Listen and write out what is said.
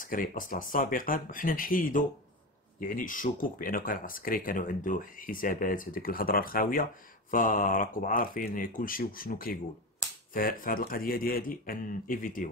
عسكري أصلا سابقا، وحنا نحيدوا يعني الشكوك بانه كان عسكري، كانوا عنده حسابات، هذيك الهضرة الخاويه، فراكم عارفين كل شيء وشنو كيقول. فهاد القضية ديالي ان éviter.